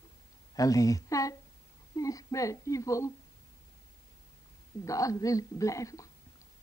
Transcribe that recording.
Ellie. Hij is mijn Yvonne. Daar wil ik blijven.